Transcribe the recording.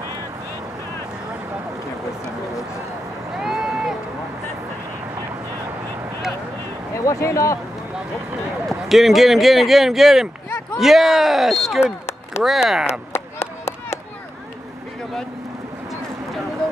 Can't play center, coach. Hey, watch handoff. Get him, get him, get him, get him, get him. Yes, good grab.